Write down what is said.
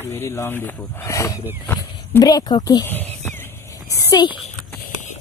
Very long before. Break. Break, okay. See.